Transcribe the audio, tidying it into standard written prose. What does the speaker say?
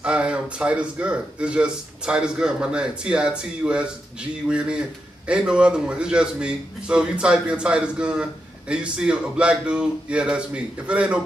I am Titus Gunn. It's just Titus Gunn, my name. Titusgunn. Ain't no other one. It's just me. So if you type in Titus Gunn and you see a black dude, yeah, that's me. If it ain't no